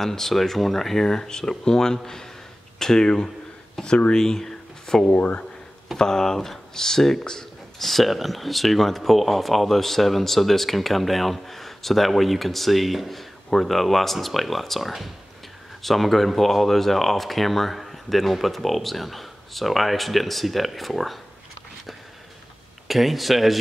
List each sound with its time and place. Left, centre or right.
0.0 s speech: centre
3.8 s a sound: centre
5.0 s speech: left
5.9 s speech: centre
22.8 s speech: centre